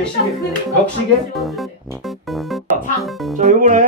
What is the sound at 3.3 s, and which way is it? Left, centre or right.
Music, right.